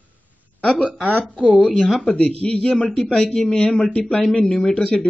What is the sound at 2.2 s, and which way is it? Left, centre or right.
Speech, left.